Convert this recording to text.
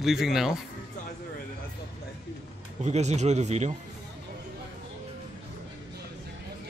Leaving now. Hope you guys enjoyed the video.